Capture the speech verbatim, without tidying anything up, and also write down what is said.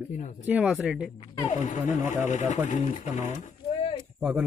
శ్రీనివాసరెడ్డి. పంచుకొని నూట యాభై గడప జీవిస్తున్నాము. పగలు.